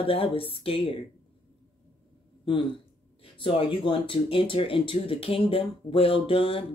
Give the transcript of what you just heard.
I was scared. So are you going to enter into the kingdom? Well done.